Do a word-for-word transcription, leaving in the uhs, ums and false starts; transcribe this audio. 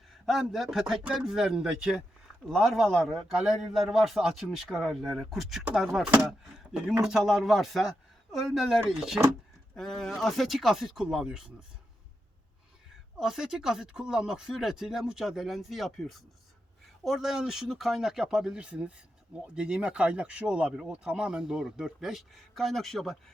Hem de petekler üzerindeki larvaları, galeriler varsa açılmış galerileri, kurtçuklar varsa, yumurtalar varsa ölmeleri için e, asetik asit kullanıyorsunuz. Asetik asit kullanmak suretiyle mücadelenizi yapıyorsunuz. Orada yalnız şunu kaynak yapabilirsiniz. O dediğime kaynak şu olabilir. O tamamen doğru. dört beş kaynak şu yapar.